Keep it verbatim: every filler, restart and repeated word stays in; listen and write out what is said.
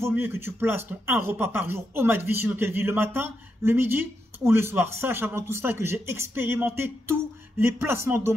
Vaut mieux que tu places ton un repas par jour O M A D Vichy dans quelle vie, le matin, le midi ou le soir. Sache avant tout cela que j'ai expérimenté tous les placements d'O M A D.